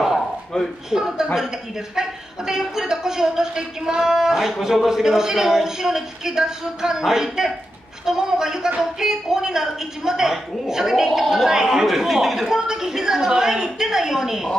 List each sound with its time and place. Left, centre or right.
0.8 s a man's voice: centre